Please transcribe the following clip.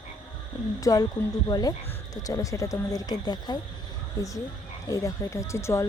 জলকুণ্ডু বলে। তো চলো সেটা তোমাদেরকে দেখাই। এই যে এই দেখো, এটা হচ্ছে জল।